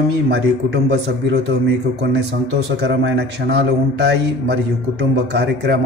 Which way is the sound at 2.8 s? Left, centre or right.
Right.